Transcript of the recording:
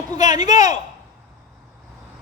욕구가 아니고.